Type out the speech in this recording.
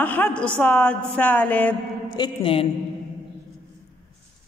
وصاد سالب 2.